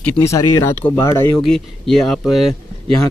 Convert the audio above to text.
कितनी सारी रात को बाढ़ आई होगी ये आप यहाँ।